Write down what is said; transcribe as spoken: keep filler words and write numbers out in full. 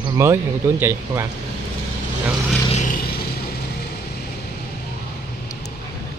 Mới cô chú anh chị các bạn. Đó.